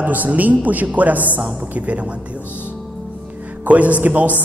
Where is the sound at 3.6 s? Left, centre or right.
Right.